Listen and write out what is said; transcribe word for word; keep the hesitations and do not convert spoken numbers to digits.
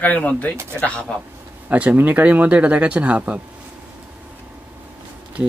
এর মধ্যেই এটা হাফ হাফ। আচ্ছা, মিনাকারির মধ্যে এটা দেখাচ্ছেন হাফ হাফ। ঠিক।